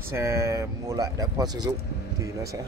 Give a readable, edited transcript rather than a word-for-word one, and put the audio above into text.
Xe mua lại đã qua sử dụng thì nó sẽ.